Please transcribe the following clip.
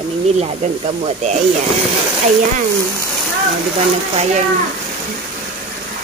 Aming nilagang kamote. Ayan. Ayan. O, di ba nag-fire na?